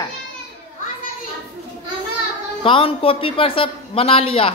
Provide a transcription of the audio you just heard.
कौन कॉपी पर सब बना लिया?